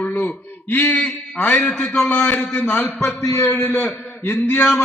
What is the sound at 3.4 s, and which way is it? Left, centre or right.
A man's voice, left.